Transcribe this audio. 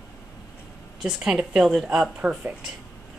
Just kind of filled it up perfect.